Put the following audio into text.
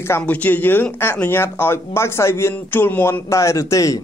កម្ពុជាយើងអនុញ្ញាតឲ្យបើកសង្វៀនជួលមាន់ដែរឬទេ?